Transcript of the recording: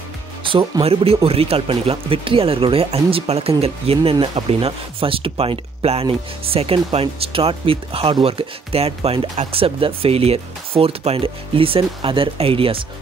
So மறுபடியும் ஒரு recall பண்ணிக்கலாம். வெற்றியாளர்களுடைய 5 பழக்கங்கள் என்னென்ன அப்படின்னா, first point planning, second point start with hard work, third point accept the failure, fourth point listen other ideas.